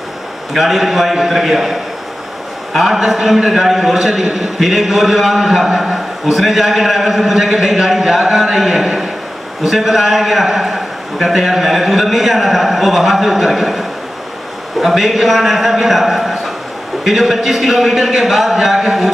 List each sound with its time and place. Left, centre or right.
0.5 s a man's voice: centre